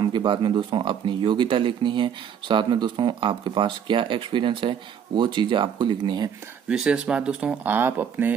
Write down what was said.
के बाद में दोस्तों अपनी योग्यता लिखनी है, साथ में दोस्तों आपके पास क्या एक्सपीरियंस है वो चीज़ें आपको लिखनी है। विशेष बात दोस्तों, आप अपने